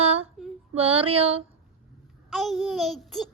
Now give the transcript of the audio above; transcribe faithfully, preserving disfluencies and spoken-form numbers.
വേറെയോ? അല്ലേച്ചി.